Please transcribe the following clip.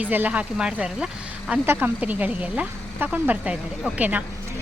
ಎಲ್ಲ ಹಾಕಿ ಮಾಡ್ತಾರಲ್ಲ, ಅಂಥ ಕಂಪನಿಗಳಿಗೆಲ್ಲ ತಗೊಂಡು ಬರ್ತಾ ಇದ್ದಾರೆ, ಓಕೆನಾ?